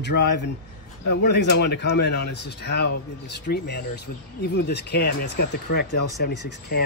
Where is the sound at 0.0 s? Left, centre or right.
Left.